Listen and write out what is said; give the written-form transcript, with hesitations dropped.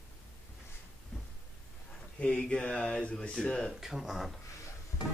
Hey guys, what's up? Come on.